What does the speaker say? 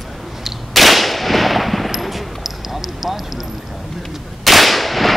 5 पूरे।